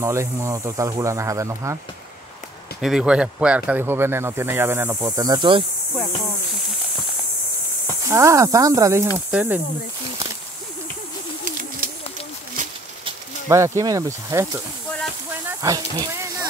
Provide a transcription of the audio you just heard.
No le dijimos nosotros tal fulana de enojar. Y dijo ella, puerca, dijo, veneno tiene ya veneno, puedo tener yo hoy. Ah, Sandra, le dije a usted, le dije. Vaya aquí, miren, bicha, esto. Por las buenas, ay, buenas.